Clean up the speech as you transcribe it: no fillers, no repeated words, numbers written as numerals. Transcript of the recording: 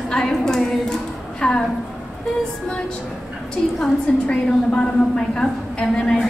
I would have this much tea concentrate on the bottom of my cup, and then I'd